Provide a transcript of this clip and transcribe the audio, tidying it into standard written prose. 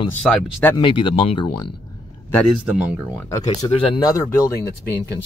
On the side, which that may be the Munger one. That is the Munger one. Okay, so there's another building that's being constructed.